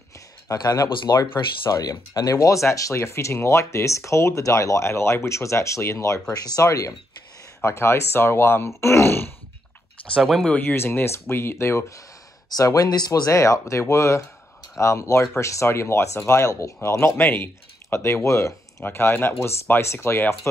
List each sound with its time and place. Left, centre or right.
0.5 s speech: left
6.3 s speech: left
7.6 s speech: left
10.7 s speech: left
12.4 s speech: left
18.9 s speech: left